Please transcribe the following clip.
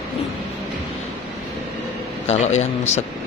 Kalau yang